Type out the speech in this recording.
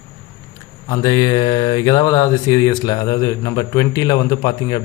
அந்த 20வது சீரியஸில், அதாவது நம்பர் 20ல் வந்து பார்த்தீங்க.